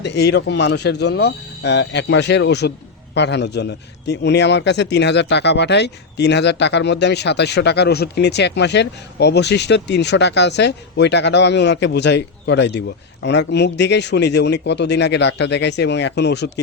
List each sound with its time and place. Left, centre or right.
0.0 s speech: left